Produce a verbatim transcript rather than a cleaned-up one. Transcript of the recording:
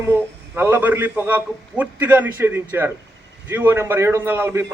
నల్లబర్లి పొగాకు పూర్తిగా నిషేధించారు. జీవో నెంబర్ ఏడు వందల నలభై.